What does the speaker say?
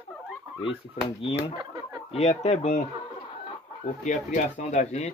Esse franguinho. E é até bom, porque a criação da gente.